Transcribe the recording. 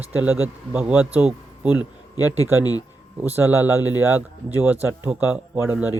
रस्त्यालगत भगवा चौक पूल या ठिकाणी उसाला लागलेली आग जीवाचा ठोका वाढवणारी.